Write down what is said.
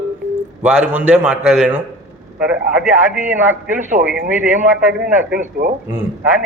వారి ముందే మాట్లాడాను. సరే, అది నాకు తెలుసు, మీరు ఏం మాట్లాడింది నాకు తెలుసు. కానీ.